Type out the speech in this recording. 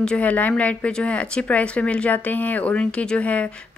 जो है लाइमलाइट पे जो है अच्छी प्राइस पे मिल जाते हैं और उनकी जो है।